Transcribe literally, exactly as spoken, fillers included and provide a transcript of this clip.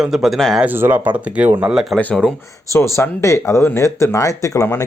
வந்து பார்த்தீங்கன்னா ஆஸ் யூஸ்வலாக படத்துக்கு ஒரு நல்ல கலெக்ஷன் வரும். ஸோ சண்டே, அதாவது நேற்று ஞாயிற்றுக்கிழமை.